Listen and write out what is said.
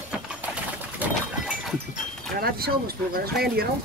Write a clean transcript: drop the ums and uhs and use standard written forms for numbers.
Nou, laat die zelf maar proeven. Als wij aan die rand.